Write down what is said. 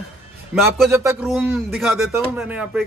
मैं आपको जब तक रूम दिखा देता हूँ, मैंने यहाँ पे।